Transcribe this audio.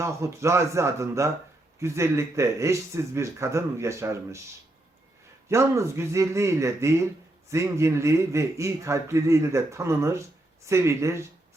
Yahut Razi adında güzellikte eşsiz bir kadın yaşarmış. Yalnız güzelliğiyle değil, zenginliği ve iyi kalpliliğiyle de tanınır, sevilir,